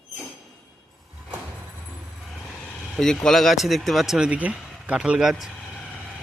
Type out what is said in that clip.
ওই যে কলা গাছ দেখতে পাচ্ছেন, ওইদিকে কাঁঠাল গাছ।